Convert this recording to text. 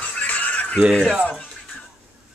Yeah.